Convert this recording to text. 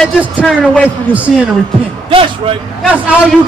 Just turn away from your sin and repent. That's right. That's all you.